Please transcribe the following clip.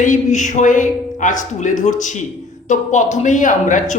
এই বিষয়ে আজ তুলে ধরছি। তো প্রথমেই আমরা